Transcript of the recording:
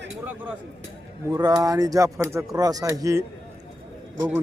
मुरा आणि जाफरचं क्रॉस आहे ही बघून.